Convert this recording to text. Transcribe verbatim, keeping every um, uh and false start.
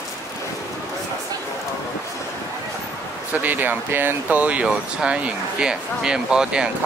这里两边都有餐饮店、面包店、咖。